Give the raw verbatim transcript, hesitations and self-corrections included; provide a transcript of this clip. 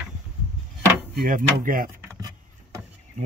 You have no gap.